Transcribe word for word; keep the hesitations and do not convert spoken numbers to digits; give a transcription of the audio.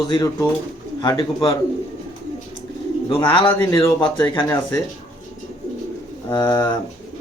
Zero two Hardy Cooper এবং আলাদিনেরও বাচ্চা এখানে আছে। আহ,